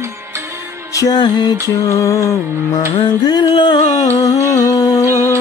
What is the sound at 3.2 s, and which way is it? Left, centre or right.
Music, left.